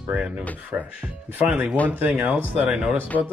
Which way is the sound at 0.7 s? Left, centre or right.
Right.